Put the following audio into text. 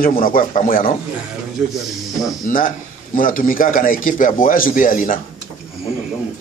Njo munakuwa pamoja, no? Na munatumikaka na équipe ya Boaz ube ya Lina.